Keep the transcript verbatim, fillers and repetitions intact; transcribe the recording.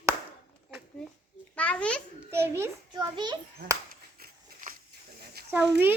एकवीस, बावीस, तेवीस, चोवीस, सव्वीस.